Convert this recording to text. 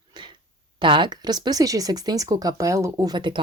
Так, розписуючи Сикстинську капелу у Ватикані.